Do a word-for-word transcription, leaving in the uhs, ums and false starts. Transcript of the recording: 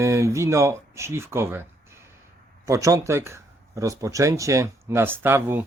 Wino śliwkowe. Początek, rozpoczęcie nastawu.